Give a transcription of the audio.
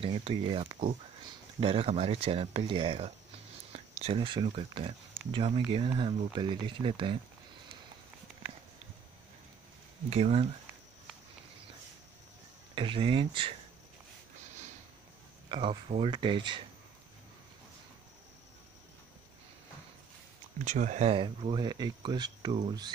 करेंगे तो ये आपको डायरेक्ट हमारे चैनल पर ले आएगा। चलो शुरू करते हैं। जो हमें गिवन है वो पहले लिख लेते हैं। Given range of voltage जो है वो है इक्वल्स टू।